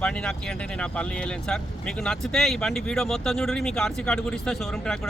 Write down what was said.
బండి నాకు అంటే నేను ఆ పనులు చేయలేను సార్. మీకు నచ్చితే ఈ బండి వీడియో మొత్తం చూడండి. మీకు ఆర్సీ కార్డు కూడా ఇస్తా, షోరూమ్ ట్రాక్ కూడా.